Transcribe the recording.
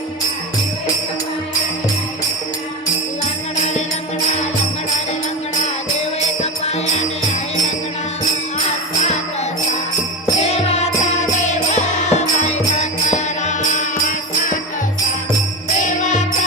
लंगडा रे लंगडा, लंगडा रे लंगडा, देव एका पायाने आहे लंगडा. असा कसा देवाचा देव बाई बकरा, असा कसा देवाचा.